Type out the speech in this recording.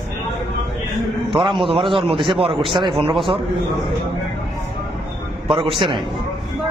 তোমার আম্মু তোমার জন্ম দিছে, বড় করছে না? 15 বছর বড় করছে না?